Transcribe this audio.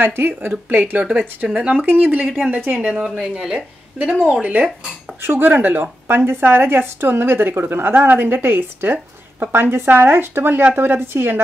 മാറ്റി ഒരു പ്ലേറ്റിലോട്ട് വെച്ചിട്ടുണ്ട്. നമുക്കിനി ഇതിൽ കിട്ടി എന്താ ചെയ്യേണ്ടതെന്ന് പറഞ്ഞു കഴിഞ്ഞാൽ ഇതിന്റെ മുകളിൽ ഷുഗർ ഉണ്ടല്ലോ, പഞ്ചസാര ജസ്റ്റ് ഒന്ന് വിതറി കൊടുക്കണം. അതാണ് അതിന്റെ ടേസ്റ്റ്. ഇപ്പം പഞ്ചസാര ഇഷ്ടമില്ലാത്തവരത് ചെയ്യേണ്ട.